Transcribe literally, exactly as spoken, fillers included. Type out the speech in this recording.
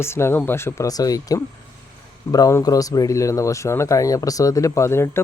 ദിവസത്തിനകം പശു പ്രസവിക്കും. ബ്രൗൺ ക്രോസ് ബ്രീഡിൽ വരുന്ന പശുവാണ്. കഴിഞ്ഞ പ്രസവത്തിൽ പതിനെട്ട്.